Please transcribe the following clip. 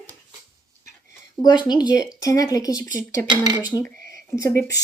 Głośnik, gdzie te naklejki się przyczepią na głośnik, więc sobie.